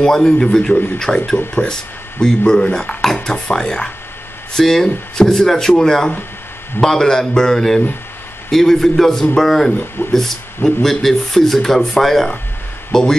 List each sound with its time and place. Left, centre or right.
0.0 s speech: centre